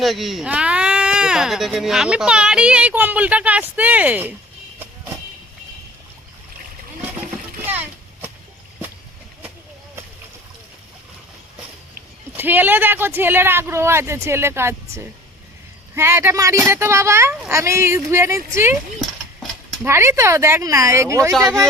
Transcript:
নাকি? তাকে ডেকে নিয়ে আমি পারি এই কম্বলটা কাচতে। ছেলে দেখো, ছেলের আগ্রহ আছে, ছেলে কাচছে। হ্যাঁ, এটা মারিয়ে দে তো বাবা, আমি ধুয়ে নিচ্ছি। ভারী তো, দেখ না এগুলোই।